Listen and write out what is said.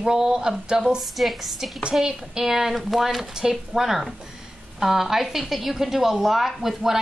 Roll of double stick sticky tape and one tape runner. I think that you can do a lot with what